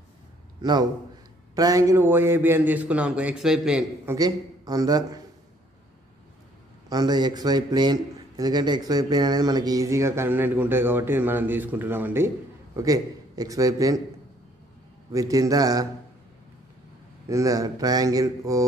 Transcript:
Now triangle OAB అని తీసుకున్నాం అనుకో, XY plane, okay, on the XY plane, ఎందుకంటే XY plane అనేది మనకి ఈజీగా కన్వీనియంట్గా ఉంటుంది కాబట్టి మనం తీసుకుంటున్నామండి. Okay, XY plane within the triangle.